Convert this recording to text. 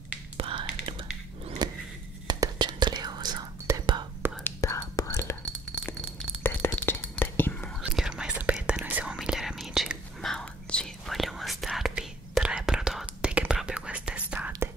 Palm, detergente oleoso, The Bubble Double, detergente in mousse, che ormai sapete noi siamo migliori amici, ma oggi voglio mostrarvi tre prodotti che proprio quest'estate.